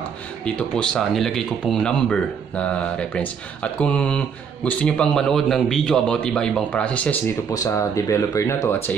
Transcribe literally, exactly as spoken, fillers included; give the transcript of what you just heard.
Dito po sa nilagay ko pong number na reference. At kung gusto nyo pang manood ng video about iba-ibang processes dito po sa developer na to at sa